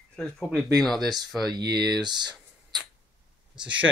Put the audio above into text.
So it's probably been like this for years. It's a shame.